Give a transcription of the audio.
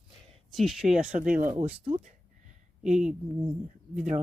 Ці, що я садила ось тут, і відразу.